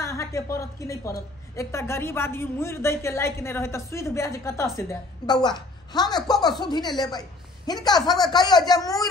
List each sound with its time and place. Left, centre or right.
0.0 s a woman's voice: centre